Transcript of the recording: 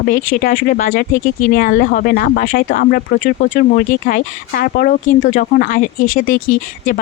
সেটা আসলে বাজার থেকে কিনে আনলে হবে না। বাসায় তো আমরা প্রচুর প্রচুর মুরগি খাই, তারপরেও কিন্তু যখন এসে দেখি যে।